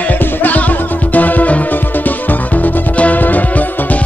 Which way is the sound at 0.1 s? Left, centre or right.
Left.